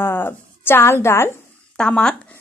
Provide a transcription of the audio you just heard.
চাল, ডাল, তামাক।